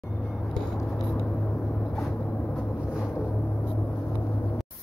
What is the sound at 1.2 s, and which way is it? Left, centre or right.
Vehicle, left.